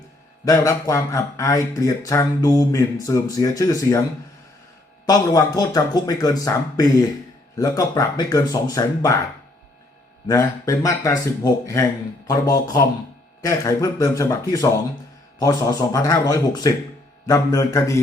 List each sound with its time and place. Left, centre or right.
0.4 s speech: centre
5.0 s speech: centre
10.2 s speech: centre